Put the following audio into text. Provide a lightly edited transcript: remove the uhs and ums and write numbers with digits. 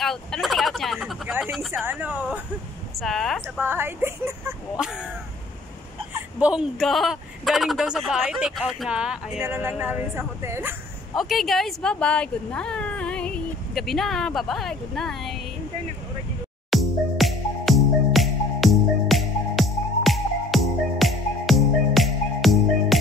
Out. Anong take out yan? Galing sa ano, Sa? Sa bahay din. Wow. Bongga! Galing daw sa bahay, take out nga. Ayan. Dinala lang namin sa hotel. Okay guys, bye-bye. Good night. Gabi na. Bye-bye. Good night.